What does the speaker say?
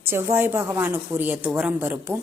செவ்வாய் பகவானுக்குரிய துவரம் பருப்பும்.